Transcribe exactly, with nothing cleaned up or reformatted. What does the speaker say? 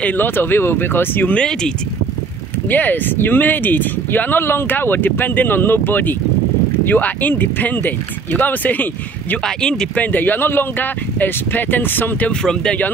A lot of people because you made it. Yes, you made it. You are no longer depending on nobody. You are independent. You got what I'm saying? You are independent. You are no longer expecting something from them. You are.